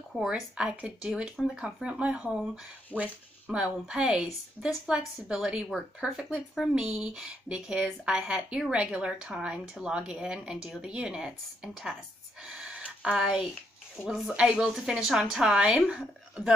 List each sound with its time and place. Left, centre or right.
0.3 s a woman's voice: centre
6.7 s a woman's voice: centre
12.4 s a sound: centre
14.0 s a woman's voice: centre